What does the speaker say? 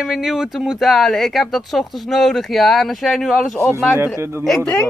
Weer nieuwe te moeten halen. Ik heb dat 's ochtends nodig, ja. En als jij nu alles opmaakt... Heb je dat nodig Ik drink.